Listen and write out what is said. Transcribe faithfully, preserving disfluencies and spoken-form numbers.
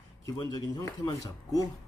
기본적인 형태만 잡고.